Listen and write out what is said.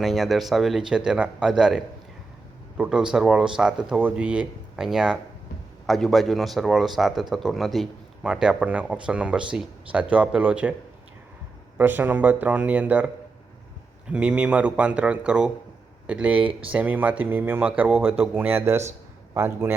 અહીંયા દર્શાવેલી છે, તેના આધારે ટોટલ સરવાળો 7 થવો જોઈએ. અહીંયા આજુબાજુનો સરવાળો 7 થતો નથી, માટે આપણને option number C સાચો આપેલો છે. પ્રશ્ન નંબર 3ની અંદર મીમીમાં રૂપાંતરણ કરો, એટલે સેમીમાંથી મીમીમાં કરવો હોય તો ગુણ્યા 10, 5 ગુણ્યા.